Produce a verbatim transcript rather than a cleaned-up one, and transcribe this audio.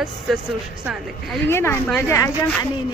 Sasur sane. Ari nge na ba de ajang ane.